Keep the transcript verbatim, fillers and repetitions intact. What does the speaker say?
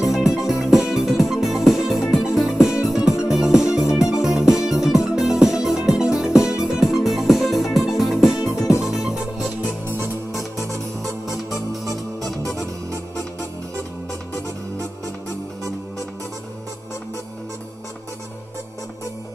(no speech)